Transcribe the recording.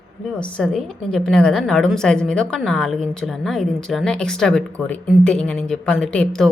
వస్తుంది. నేను చెప్పినా కదా, నడుము సైజు మీద ఒక 4 ఇంచులన్నా 5 ఇంచులన్నా ఎక్స్ట్రా పెట్టుకోరి, ఇంతే. ఇంకా నేను చెప్పాలి టేప్తో.